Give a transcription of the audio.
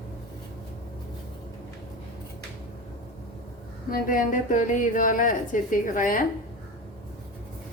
എന്നിട്ട് എന്റെ തൊലി ഇതുപോലെ ചെത്തിക്കളയാം.